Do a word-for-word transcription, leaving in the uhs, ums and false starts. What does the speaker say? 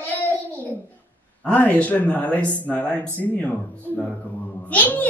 אה, יש להם נעלי, נעליים סיניות לקורונה.